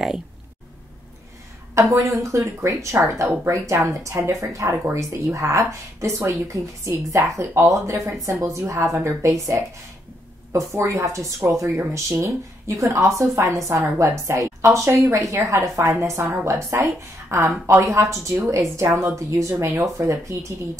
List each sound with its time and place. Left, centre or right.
1.8 s a woman's voice: right